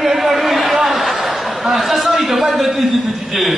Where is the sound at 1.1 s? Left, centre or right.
Centre.